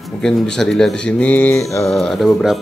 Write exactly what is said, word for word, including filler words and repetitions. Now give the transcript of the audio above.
Mungkin bisa dilihat di sini uh, ada beberapa.